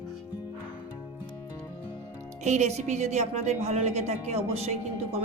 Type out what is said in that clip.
এই রেসিপি যদি আপনাদের ভালো লেগে থাকে অবশ্যই কিন্তু।